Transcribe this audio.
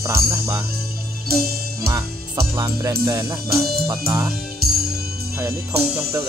5ណាបាទម៉ាកសត្វឡាន brand ណាបាទស្ប៉ាតាហើយអានេះធុងខ្ញុំទៅ។